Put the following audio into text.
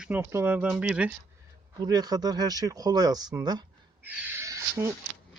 Noktalardan biri, buraya kadar her şey kolay aslında. Şu.